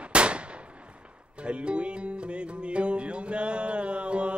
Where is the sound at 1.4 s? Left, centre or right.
Right.